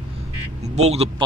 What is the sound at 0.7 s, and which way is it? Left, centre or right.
Speech, centre.